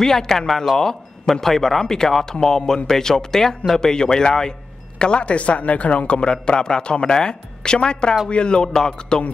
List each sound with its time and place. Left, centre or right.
0.0 s speech: centre